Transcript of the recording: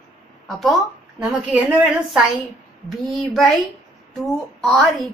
அப்போ நமக்கு என்ன வேணும்? Sin B by 2R.